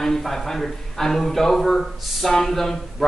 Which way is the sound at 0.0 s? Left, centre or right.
Centre.